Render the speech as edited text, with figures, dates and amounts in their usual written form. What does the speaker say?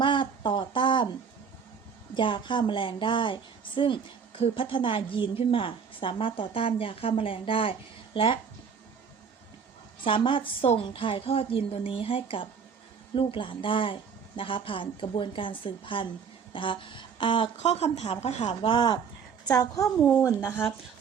ารถต่อต้าน ยาฆ่าแมลงได้ ซึ่งคือพัฒนายีนขึ้นมา สามารถต่อต้านยาฆ่าแมลงได้ และ สามารถส่งถ่ายทอดยีนตัวนี้ให้กับ ลูกหลานได้นะคะ ผ่านกระบวนการสืบพันธุ์นะคะ ข้อคำถามเขาถามว่าจากข้อมูลนะคะ